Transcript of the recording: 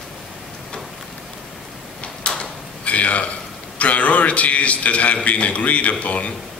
They are priorities that have been agreed upon.